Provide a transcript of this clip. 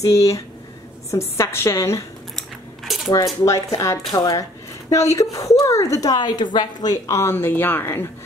See some section where I'd like to add color. Now you could pour the dye directly on the yarn.